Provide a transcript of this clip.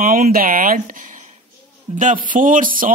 Found that the force.